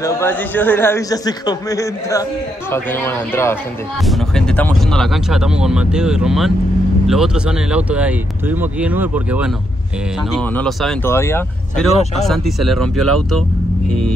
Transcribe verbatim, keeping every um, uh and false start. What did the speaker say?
Los pasillos de la villa se comenta. Ya tenemos la entrada, gente. Bueno, gente, estamos yendo a la cancha, estamos con Mateo y Román. Los otros van en el auto de ahí. Tuvimos que ir en Uber porque, bueno, eh, no, no lo saben todavía. Pero a Santi se le rompió el auto y